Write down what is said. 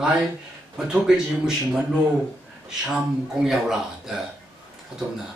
Ngai, mathuk kaji mashimānlu, sham kongyaora da athumna.